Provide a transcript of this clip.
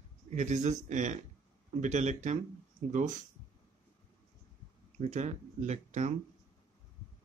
It is the beta lactam group, beta lactam.